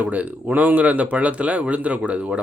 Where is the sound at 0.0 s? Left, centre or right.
Right.